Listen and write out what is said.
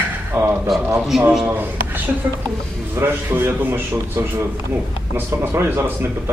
Да, Що це? Зрештою, я думаю, що це вже, ну, насправді зараз не питання.